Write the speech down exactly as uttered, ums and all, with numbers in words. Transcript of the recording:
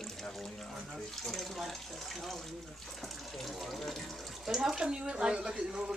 Javelina on Facebook. She doesn't like the snow either. But how come you would like Look at, you know, look.